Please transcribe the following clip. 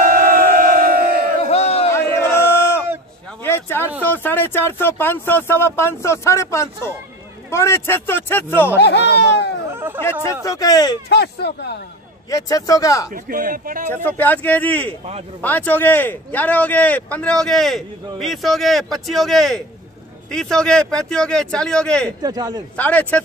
ये 400, 450, 500, 525, 550, 575, 600, 600। ये 600 का है, 600 का। ये 600 का, 600 प्याज के जी। 5 हो गए, 11 हो गए, 15 हो गए, 20 हो गए, 25 हो गए, 30 हो गए, 35 हो गए, 40 हो गए, 650।